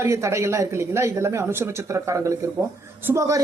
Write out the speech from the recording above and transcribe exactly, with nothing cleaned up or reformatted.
தடைகள்லாம் இருக்கு இல்லைங்களா, இதெல்லாமே அனுஷ நட்சத்திரக்காரங்களுக்கு இருக்கும். சுபகாரிய.